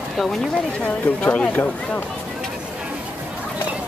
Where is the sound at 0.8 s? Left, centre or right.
Centre.